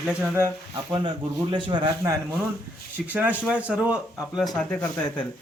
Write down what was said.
नंतर आपण गुरगुरल्याशिवाय राहत नाही आणि म्हणून शिक्षणाशिवाय सर्व आपल्याला साध्य करता येतील.